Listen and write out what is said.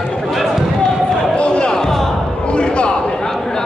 Dobra! Kurwa!